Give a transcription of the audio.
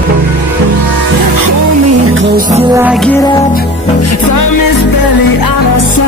Hold me close till I get up. Time is barely on our side.